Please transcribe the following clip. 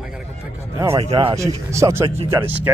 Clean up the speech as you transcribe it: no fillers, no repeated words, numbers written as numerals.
I gotta go pick up. Oh my gosh, sounds like you got a schedule.